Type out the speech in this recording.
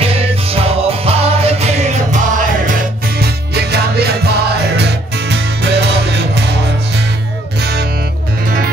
It's all part of being a pirate. You can be a pirate with all your heart.